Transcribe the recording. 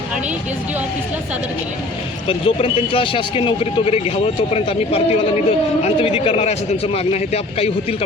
आणि SDO ऑफिसला सादर केले. पण जोपर्यंत त्यांचा शासकीय नोकरीत वगैरे घ्यावं, तोपर्यंत आम्ही पार्थिवाला अंत्यविधी करणार आहे, असं त्यांचं मागणं आहे. त्या काही होतील का?